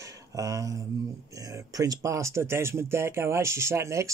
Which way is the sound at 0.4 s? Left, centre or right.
Right.